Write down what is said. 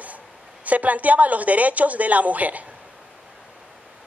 Se planteaba los derechos de la mujer.